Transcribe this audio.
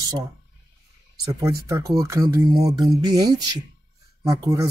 Só. Você pode estar colocando em modo ambiente, na cor